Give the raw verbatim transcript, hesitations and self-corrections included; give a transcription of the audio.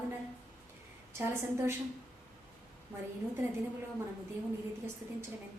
బాగున్నారు? చాలా సంతోషం. మరి ఈ నూతన దినములో మనము దేవుని ఈ రీతిగా స్తుతించడం.